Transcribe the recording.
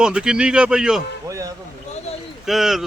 دھند کنی کو ہے پئی اوہ؟ بہت زیادہ دھند۔ کہ۔